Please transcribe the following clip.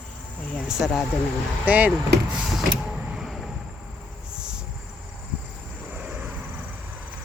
Ayan, sarado na natin.